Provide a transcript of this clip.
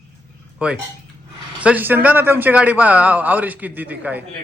होय, सजेशन द्या ना, तुमची गाडी आवरेज किती देते काय.